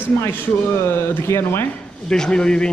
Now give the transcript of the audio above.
Mais de que ano é? 2020.